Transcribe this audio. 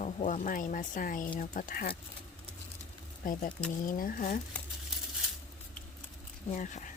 หัวใหม่มาใส่แล้วก็ถัก ไปแบบนี้นะคะ เนี่ยค่ะ